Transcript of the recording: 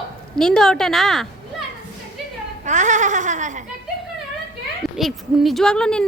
ನಿಂದು ಔಟೇನಾ? ಈಗ ನಿಜವಾಗ್ಲೂ ನಿನ್ನ.